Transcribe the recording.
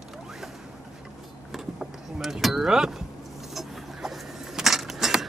We'll measure her up.